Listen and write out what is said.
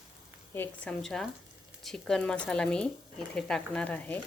1 चमचा चिकन मसाला मी इथे टाकणार आहे.